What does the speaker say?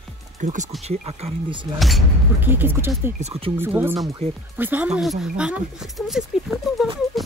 Creo que escuché a Karen de ese lado. ¿Por qué? ¿Qué escuchaste? Escuché un grito de una mujer. Pues vamos, vamos, vamos, estamos esperando, vamos.